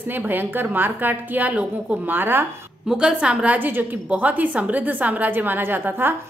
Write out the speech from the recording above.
ने भयंकर मारकाट किया, लोगों को मारा। मुगल साम्राज्य जो कि बहुत ही समृद्ध साम्राज्य माना जाता था,